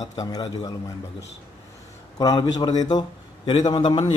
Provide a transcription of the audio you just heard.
Kamera juga lumayan bagus. Kurang lebih seperti itu. Jadi teman-teman.